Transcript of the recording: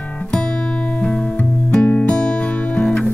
(no speech)